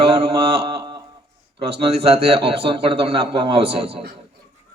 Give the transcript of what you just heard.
રાઉન્ડમાં પ્રશ્નની સાથે ઓપ્શન પણ તમને આપવામાં આવશે.